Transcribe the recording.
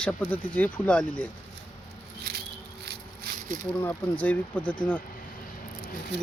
अशा पद्धतीचे हे फुलं आलेली आहेत. ते पूर्ण आपण जैविक पद्धतीनं घेतलेली.